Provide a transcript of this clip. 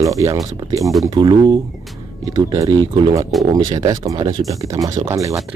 Kalau yang seperti embun bulu itu dari golongan Oomycetes, kemarin sudah kita masukkan lewat